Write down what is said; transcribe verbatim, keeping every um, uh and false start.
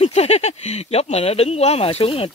Dốc mà nó đứng quá mà xuống.